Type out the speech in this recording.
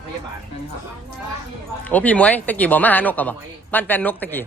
โอ้พี่มวยตะกี้บอกมาหานกกับบ่บ้านแฟนนกตะกี้